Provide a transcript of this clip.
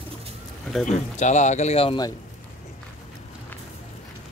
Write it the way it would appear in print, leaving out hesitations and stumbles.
చాలా ఆకలిగా ఉన్నాయి.